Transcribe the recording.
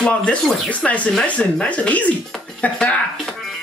Vlog this one. It's nice and nice and nice and easy.